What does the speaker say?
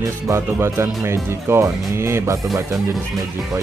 Jenis batu bacan Magico nih, batu bacan jenis Magico.